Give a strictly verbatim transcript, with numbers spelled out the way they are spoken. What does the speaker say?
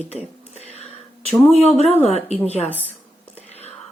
Чому я обрала ін'яз?